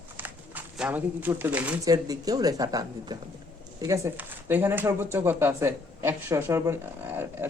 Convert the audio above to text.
আমাকে কি করতে হবে? নিচের দিকেও রেখা টান দিতে হবে, ঠিক আছে? তো এখানে সর্বোচ্চ কত আছে? 100।